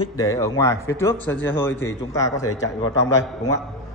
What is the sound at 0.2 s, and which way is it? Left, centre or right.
A man's voice, centre.